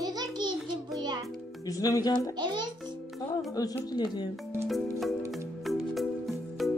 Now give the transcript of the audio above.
Yüzü girdi buraya. Yüzüne mi geldi? Evet. Aa, özür dilerim.